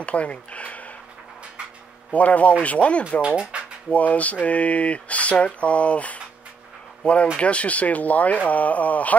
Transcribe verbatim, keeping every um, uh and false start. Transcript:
Complaining. What I've always wanted, though, was a set of what I would guess you say li- uh, uh,